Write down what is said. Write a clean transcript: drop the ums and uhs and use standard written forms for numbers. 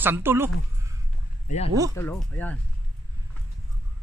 Santol oh. Oh. Ayan, santol oh. Ayan.